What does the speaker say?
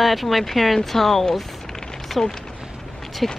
From my parents' house. So take.